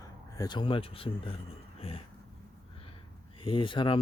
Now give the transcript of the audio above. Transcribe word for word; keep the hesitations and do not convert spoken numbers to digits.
예, 정말 좋습니다, 여러분. 예. 이 사람.